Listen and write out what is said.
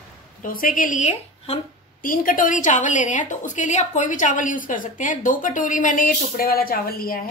डोसे के लिए हम 3 कटोरी चावल ले रहे हैं, तो उसके लिए आप कोई भी चावल यूज कर सकते हैं। 2 कटोरी मैंने ये टुकड़े वाला चावल लिया है।